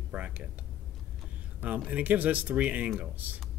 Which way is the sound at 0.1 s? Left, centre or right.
Right.